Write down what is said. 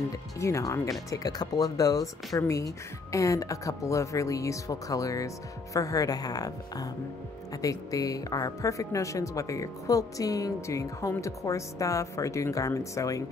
You know, I'm gonna take a couple of those for me and a couple of really useful colors for her to have. I think they are perfect notions, whether you're quilting, doing home decor stuff, or doing garment sewing.